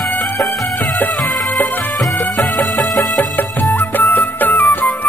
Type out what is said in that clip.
(no speech)